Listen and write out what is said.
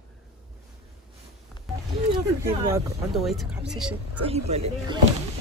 You have a vlog on the way to competition. So he running.